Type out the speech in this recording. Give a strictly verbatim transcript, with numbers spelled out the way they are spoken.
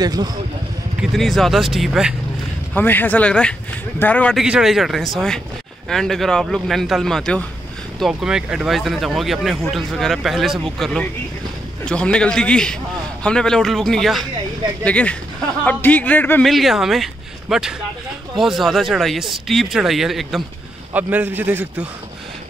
देख लो कितनी ज़्यादा स्टीप है, हमें ऐसा लग रहा है भैरव घाटी की चढ़ाई चढ़ रहे हैं इस समय। एंड अगर आप लोग नैनीताल में आते हो तो आपको मैं एक एडवाइस देना चाहूँगा कि अपने होटल्स वगैरह पहले से बुक कर लो। जो हमने गलती की, हमने पहले होटल बुक नहीं किया, लेकिन अब ठीक रेट पे मिल गया हमें, बट बहुत ज़्यादा चढ़ाई है, स्टीप चढ़ाई है एकदम। अब मेरे पीछे देख सकते हो।